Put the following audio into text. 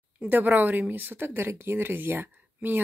Доброго времени суток, дорогие друзья! Меня